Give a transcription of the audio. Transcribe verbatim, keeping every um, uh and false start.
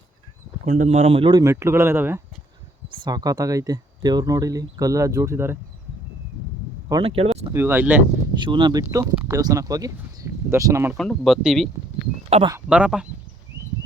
ಕೊಂಡದ ಮಾರಮ್ಮ. ಇಲ್ಲಿ ನೋಡಿ, ಮೆಟ್ಲುಗಳೆಲ್ಲ ಇದ್ದಾವೆ. ಸಾಕತ್ತಾಗೈತೆ ದೇವ್ರು. ನೋಡಿ, ಇಲ್ಲಿ ಕಲ್ಲೆಲ್ಲ ಜೋಡಿಸಿದ್ದಾರೆ. ಅವನ್ನ ಕೇಳ್ಬೇಕು. ಇವಾಗ ಇಲ್ಲೇ ಶೂನ ಬಿಟ್ಟು ದೇವಸ್ಥಾನಕ್ಕೆ ಹೋಗಿ ದರ್ಶನ ಮಾಡ್ಕೊಂಡು ಬರ್ತೀವಿ. ಅಬ್ಬ, ಬರಪ್ಪ.